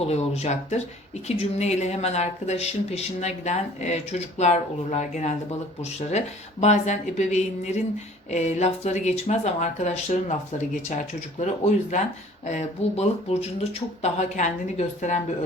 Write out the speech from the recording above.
Kolay olacaktır. İki cümleyle hemen arkadaşın peşine giden çocuklar olurlar genelde balık burçları. Bazen ebeveynlerin lafları geçmez ama arkadaşların lafları geçer çocuklara. O yüzden bu balık burcunda çok daha kendini gösteren bir